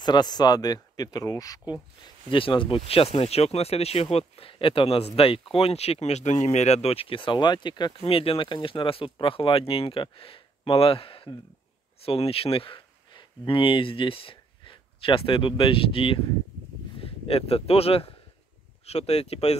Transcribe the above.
С рассады петрушку. Здесь у нас будет чесночок на следующий год. Это у нас дайкончик. Между ними рядочки салатика. Медленно, конечно, растут, прохладненько. Мало солнечных дней здесь. Часто идут дожди. Это тоже что-то типа из